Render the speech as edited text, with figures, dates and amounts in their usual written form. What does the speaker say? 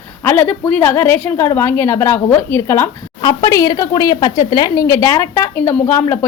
அல்லது புதிதாக ration card வாங்கிய நபராகவோ இருக்கலாம். அப்படி இருக்கக்கூடிய பட்சத்தில் நீங்கள் டைரக்டாக இந்த முகாமில் போய்